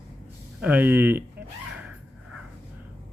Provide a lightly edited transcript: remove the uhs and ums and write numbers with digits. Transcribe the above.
ไอ